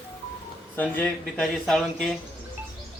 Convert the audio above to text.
Sanjay Bhikaji Salunke.